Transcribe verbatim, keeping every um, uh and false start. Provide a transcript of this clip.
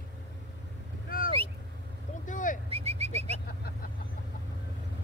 No! Don't do it!